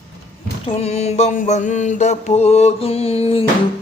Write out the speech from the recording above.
துன்பம் வந்த போதும் இங்கு.